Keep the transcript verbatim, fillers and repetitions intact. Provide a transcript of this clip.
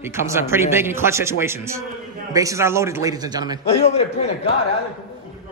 He comes up pretty big in clutch situations. Bases are loaded, ladies and gentlemen. Well, he over there praying to God, Alan.